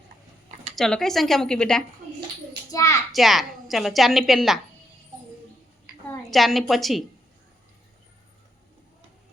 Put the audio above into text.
ચલો, કઈ સંખ્યા મૂકી બેટા? 4. 4. ચલો, 4ની પહેલા, 4ની પછી.